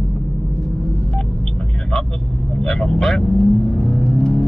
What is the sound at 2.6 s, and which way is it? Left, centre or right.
Vehicle, centre.